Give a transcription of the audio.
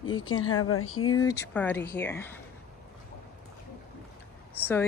You can have a huge party here. So